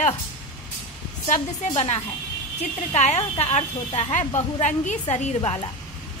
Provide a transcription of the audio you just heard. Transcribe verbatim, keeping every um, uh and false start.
शब्द से बना है। चित्रकाय का अर्थ होता है बहुरंगी शरीर वाला।